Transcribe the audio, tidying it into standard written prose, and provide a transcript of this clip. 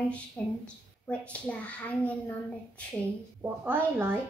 Which were hanging on the tree. What I like.